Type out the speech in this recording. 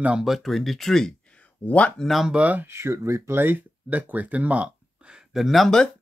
Number 23. What number should replace the question mark? The numbers